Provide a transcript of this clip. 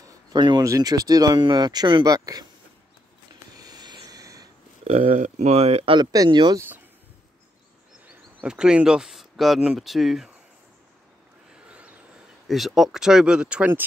For anyone's interested, I'm trimming back my jalapenos. I've cleaned off garden number 2. It's October the